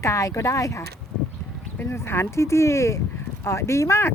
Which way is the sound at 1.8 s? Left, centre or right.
Left.